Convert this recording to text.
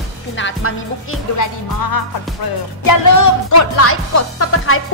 พี่นัทมามีบุ๊กกิ้งดูแลดีมาก confirm อย่าลืมกดไลค์กด subscribe.